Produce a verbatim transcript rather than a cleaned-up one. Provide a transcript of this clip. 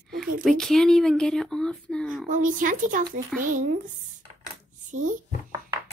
Okay. We can't even get it off now. Well, we can't take off the things. See?